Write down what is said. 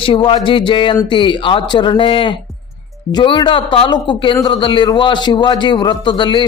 ಶಿವಾಜಿ ಜಯಂತಿ ಆಚರಣೆ. ಜೋಯಿಡಾ ತಾಲೂಕು ಕೇಂದ್ರದಲ್ಲಿರುವ ಶಿವಾಜಿ ವೃತ್ತದಲ್ಲಿ.